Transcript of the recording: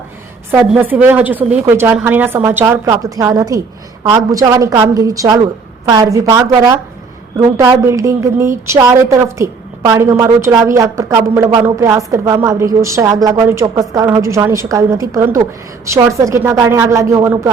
સદનસીબે હજુ સુધી કોઈ જાનહાનિના સમાચાર પ્રાપ્ત થયા નથી. આગ બુઝાવવાની કામગીરી ચાલુ. ફાયર વિભાગ દ્વારા રૂંગટા બિલ્ડિંગની ચારે તરફથી પાણીનો મારો ચલાવી આગ પર કાબુ મેળવવાનો પ્રયાસ કરવામાં આવી રહ્યો છે. આગ લાગવાનું ચોક્કસ કારણ હજુ જાણી શકાયું નથી, પરંતુ શોર્ટ સર્કિટના કારણે આગ લાગી હોવાનું.